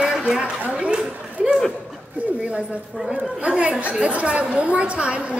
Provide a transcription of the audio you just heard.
Yeah, okay. I didn't realize that before either. Okay, let's try it one more time.